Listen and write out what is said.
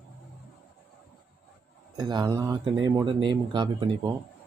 இதில் unlock நேமோட name copy பண்ணிப்போம்.